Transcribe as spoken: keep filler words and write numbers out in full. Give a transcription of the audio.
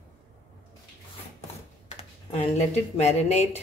And let it marinate.